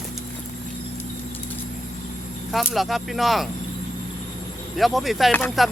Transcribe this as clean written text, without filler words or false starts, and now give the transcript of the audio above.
ค่ำเหรอครับพี่น้อง เดี๋ยวผมอีกใส่เบิ่งซ้ำ